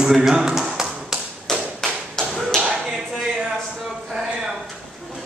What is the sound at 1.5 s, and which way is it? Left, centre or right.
Tap, centre.